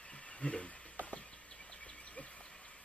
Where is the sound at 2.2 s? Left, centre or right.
Left.